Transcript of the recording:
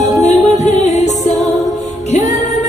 With his song, killing.